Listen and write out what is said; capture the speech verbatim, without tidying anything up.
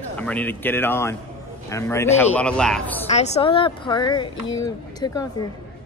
I'm ready to get it on, and I'm ready to have a lot of laughs. I saw that part you took off your.